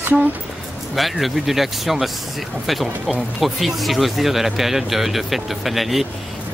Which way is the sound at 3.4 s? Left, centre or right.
Centre.